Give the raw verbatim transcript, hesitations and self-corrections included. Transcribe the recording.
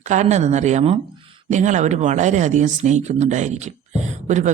കാരണം എന്തെന്നറിയാമോ? നിങ്ങൾ അവർ വളരെയധികം സ്നേഹിക്കുന്നുണ്ടായിരിക്കും. ഒരു.